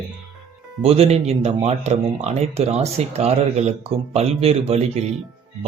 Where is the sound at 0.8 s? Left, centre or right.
Right.